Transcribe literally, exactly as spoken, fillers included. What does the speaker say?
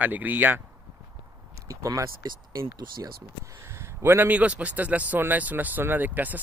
alegría y con más entusiasmo. Bueno, amigos, pues esta es la zona, es una zona de casas.